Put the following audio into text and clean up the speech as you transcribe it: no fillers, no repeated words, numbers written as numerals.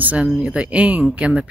and the ink and the